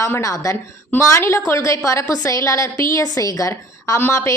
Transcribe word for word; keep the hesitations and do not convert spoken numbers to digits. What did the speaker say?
ராமநாதன், மாநில கொள்கை பரப்பு செயலாளர் பி எஸ் சேகர், அம்மா.